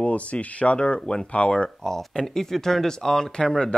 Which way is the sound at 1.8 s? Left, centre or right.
Centre.